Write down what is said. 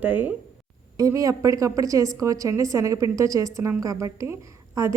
ఇవి అప్పటికప్పుడు చేసుకోవచ్చండి, శనగపిండితో చేస్తున్నాం కాబట్టి. అదే.